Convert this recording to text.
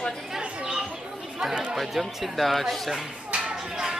Так, пойдемте дальше.